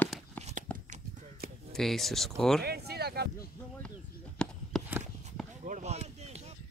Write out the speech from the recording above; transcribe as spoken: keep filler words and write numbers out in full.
तेईस स्कोर।